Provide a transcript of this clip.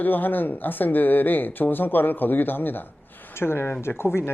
하는 학생들이 좋은 성과를 거두기도 합니다. 최근에는 이제 COVID.